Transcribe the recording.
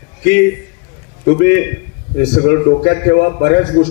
की तुम्ही हे सगळं डोक्यात ठेवा. बऱ्याच गोष्टी.